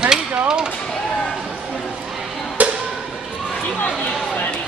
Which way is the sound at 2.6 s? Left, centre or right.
Right.